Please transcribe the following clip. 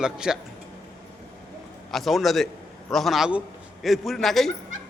లక్ష. ఆ సౌండ్ అదే. రోహన్ ఆగు. ఏది పూరి నాకై.